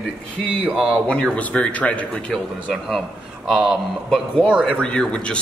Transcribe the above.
He, one year, was very tragically killed in his own home. But Gwar every year would just